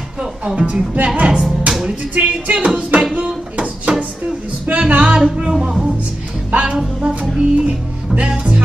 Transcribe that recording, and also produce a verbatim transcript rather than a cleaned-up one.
Go on to best. Only to take to lose my blue. It's just a whisper, not a rumors. But of love for me, that's how.